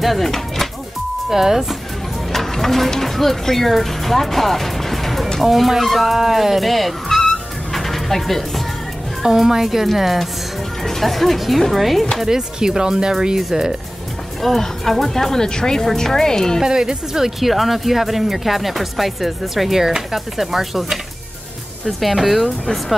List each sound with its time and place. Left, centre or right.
0.0 s speech: centre
1.3 s speech: centre
2.3 s speech: centre
7.2 s music: centre
9.2 s speech: centre
12.3 s speech: centre
14.4 s speech: centre
16.6 s speech: centre
22.0 s speech: centre